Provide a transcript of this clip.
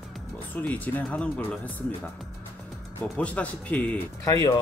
뭐 수리 진행하는 걸로 했습니다. 뭐 보시다시피 타이어.